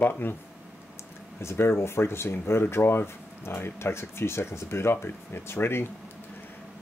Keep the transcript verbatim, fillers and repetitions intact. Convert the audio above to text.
Button. There's a variable frequency inverter drive. Uh, it takes a few seconds to boot up. It, it's ready.